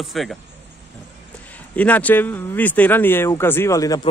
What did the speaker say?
Svega. Inače, vi ste i ranije ukazivali na